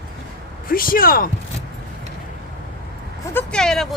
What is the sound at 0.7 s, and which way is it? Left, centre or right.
Speech, left.